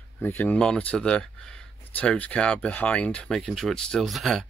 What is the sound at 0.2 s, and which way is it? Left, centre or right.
Speech, centre.